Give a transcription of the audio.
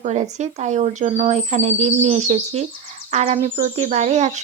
করেছি, তাই ওর জন্য এখানে ডিম নিয়ে এসেছি। আর আমি প্রতিবারে 100।